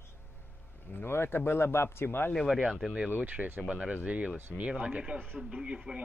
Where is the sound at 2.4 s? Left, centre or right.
Centre.